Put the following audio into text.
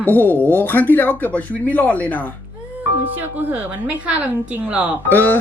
โอ้โห ครั้งที่แล้วก็เกือบเอาชีวิตไม่รอดเลยนะ มึงเชื่อกูเหอะมันไม่ฆ่าเราจริงๆหรอก เออ